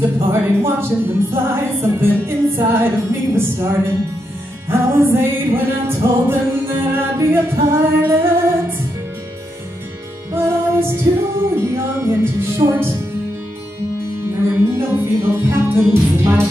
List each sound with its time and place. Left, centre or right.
0.0 s speech: right
10.3 s music: right
11.5 s speech: right
14.5 s music: right
15.9 s speech: right